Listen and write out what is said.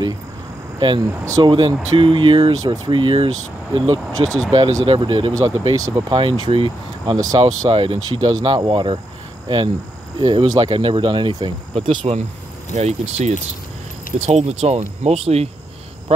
And so within 2 years or 3 years, it looked just as bad as it ever did. It was at the base of a pine tree on the south side, and she does not water. And it was like I'd never done anything. But this one, yeah, you can see it's holding its own. Mostly,